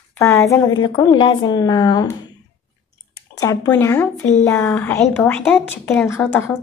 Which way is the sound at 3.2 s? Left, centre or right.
Centre.